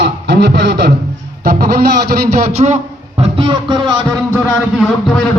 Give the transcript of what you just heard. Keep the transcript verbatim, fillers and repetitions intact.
అని చెప్పి అడుగుతాడు. తప్పకుండా ఆచరించవచ్చు. ప్రతి ఒక్కరూ ఆచరించడానికి యోగ్యమైన.